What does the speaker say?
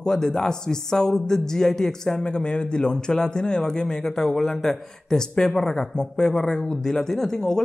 2020 අවුරුද්දේ GIT exam එක මේ වෙද්දි ලොන්ච් වෙලා තියෙනවා. ඒ වගේම මේකට ඔයගොල්ලන්ට ටෙස්ට් පේපර් එකක්, මොක් පේපර් එකකුත් දීලා තියෙනවා. ඉතින් ඔයගොල්ලෝ